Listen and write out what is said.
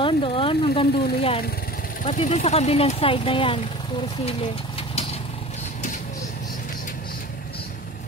Doon, hanggang dulo yan. Pati doon sa kabilang side na yan, puro sili.